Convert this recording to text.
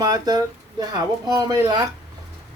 มาจะหาว่าพ่อไม่รัก